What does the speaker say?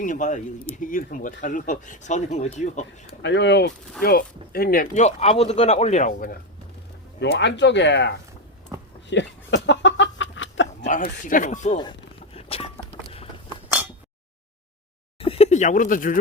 형님 봐요. 이거 뭐 다른 거 손님 못 지고. 아, 요, 형님, 요 아무거나 올리라고 그냥. 요 안쪽에. 말할 시간 없어. 야구르트 줄줄.